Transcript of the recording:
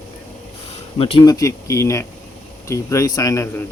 မထိမဖြစ် key နဲ့ဒီ brake sign နဲ့ဆို။